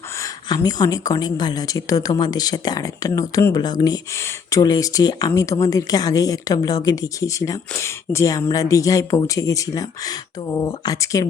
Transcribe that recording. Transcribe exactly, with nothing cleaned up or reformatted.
আমি অনেক অনেক ভালো আছি। তো তোমাদের সাথে আর একটা নতুন ব্লগ নিয়ে চলে এসেছি। আমি তোমাদেরকে আগেই একটা ব্লগে দেখিয়েছিলাম যে আমরা দীঘায় পৌঁছে গেছিলাম। তো আজকের।